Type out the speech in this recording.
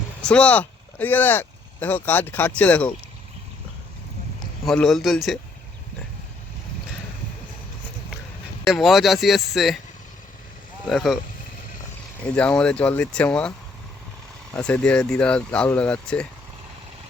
সুভা, এদিকে দেখ, দেখো কাজ খাটছে, দেখো আমার লোল তুলছে। বড় চাষি এসছে, দেখো এই যে আমাদের জল দিচ্ছে মা, আর সে দিয়ে দিদা আলু লাগাচ্ছে।